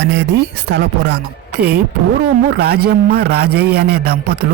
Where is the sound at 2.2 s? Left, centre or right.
Right.